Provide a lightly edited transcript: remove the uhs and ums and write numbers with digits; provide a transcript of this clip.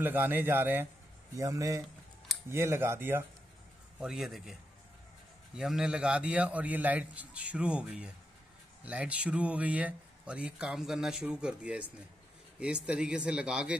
लगाने जा रहे हैं। ये हमने ये लगा दिया और ये देखिए ये हमने लगा दिया और ये लाइट शुरू हो गई है, लाइट शुरू हो गई है और ये काम करना शुरू कर दिया इसने। ये इस तरीके से लगा के।